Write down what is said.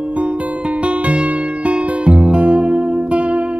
(no speech)